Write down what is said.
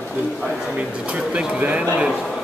I mean, did you think then that